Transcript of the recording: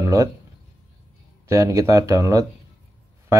Download, dan kita download.